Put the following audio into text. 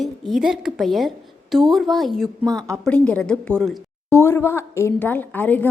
இதற்கு பெயர் தூர்வா யுக்மா அப்படிங்கிறது பொருள். தூர்வா என்றால் அருகம்.